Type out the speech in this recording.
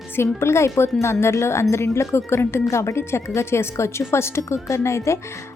సింపుల్గా అయిపోతుంది. అందరింట్లో కుక్కర్ ఉంటుంది కాబట్టి చక్కగా చేసుకోవచ్చు. ఫస్ట్ కుక్కర్ని అయితే